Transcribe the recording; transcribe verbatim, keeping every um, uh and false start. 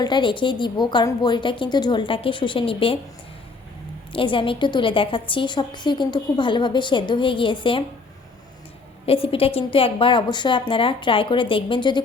ঝোলটা রেখেই দিব, কারণ বড়িটা কিন্তু ঝোলটাকে শুষে নিবে। এই যে আমি একটু তুলে দেখাচ্ছি, সব কিছুই কিন্তু খুব ভালোভাবে সেদ্ধ হয়ে গিয়েছে। রেসিপিটা কিন্তু একবার অবশ্যই আপনারা ট্রাই করে দেখবেন। যদি।